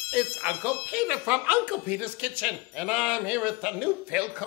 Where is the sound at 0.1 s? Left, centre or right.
Right.